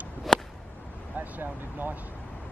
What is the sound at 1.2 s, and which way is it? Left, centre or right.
Speech, right.